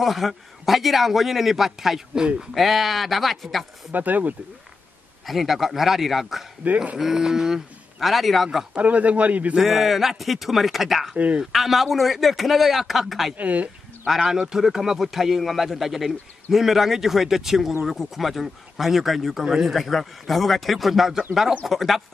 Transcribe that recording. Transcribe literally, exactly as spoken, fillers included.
Wagira ngo nyine ni batayo. Eh. Eh, ndabati ndapfa. Batayo gute? Narindaga, narariraga. Reka. Mm, narariraga. Wari umeze nk'uwari ibisuma. Eh, natituma reka da. Eh. Amabuno reka nayo yakakaye. Eh. Aranotobeka amavuta y'inka, maze ndagenda nimera nk'igihwede cy'ingurube, kuko maze nkanyeganyega nkanyeganyega, ndavuga ati ariko ndaza- ndaroko ndapfa.